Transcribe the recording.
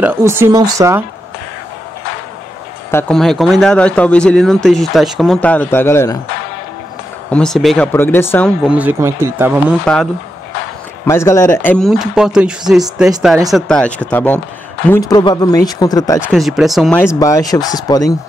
O Simon Sá tá como recomendado, talvez ele não esteja de tática montada, tá, galera? Vamos receber aqui a progressão, vamos ver como é que ele tava montado. Mas, galera, é muito importante vocês testarem essa tática, tá bom? Muito provavelmente contra táticas de pressão mais baixa, vocês podem